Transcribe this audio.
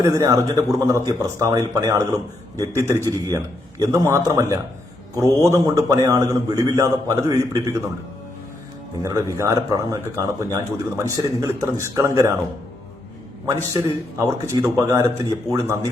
െതിരെ അർജുന്റെ കുടുംബം നടത്തിയ പ്രസ്താവനയിൽ പല ആളുകളും ഞെട്ടിത്തെറിച്ചിരിക്കുകയാണ്. എന്ന് മാത്രമല്ല, ക്രോധം കൊണ്ട് പല ആളുകളും വെളിവില്ലാതെ പലതും എഴുതി പിടിപ്പിക്കുന്നുണ്ട്. നിങ്ങളുടെ വികാര പ്രകടനമൊക്കെ കാണുമ്പോൾ ഞാൻ ചോദിക്കുന്നു, മനുഷ്യരെ നിങ്ങൾ ഇത്ര നിഷ്കളങ്കരാണോ? മനുഷ്യര് അവർക്ക് ചെയ്ത ഉപകാരത്തിന് എപ്പോഴും നന്ദി.